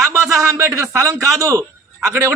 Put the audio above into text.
బాబాసాహెబ్ అంబేద్కర్ స్థలం కాదు. అక్కడ.